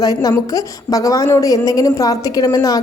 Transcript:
അതായത് നമുക്ക് ഭഗവാനോട് എന്തെങ്കിലും പ്രാർത്ഥിക്കണമെന്ന്.